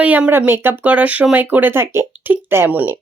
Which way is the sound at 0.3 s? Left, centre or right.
Right.